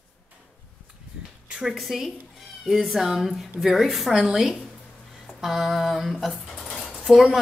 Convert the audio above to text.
Trixie is very friendly. A 4